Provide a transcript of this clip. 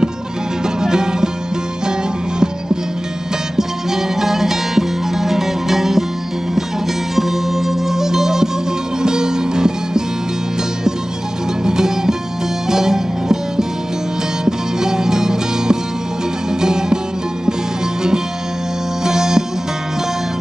(no speech)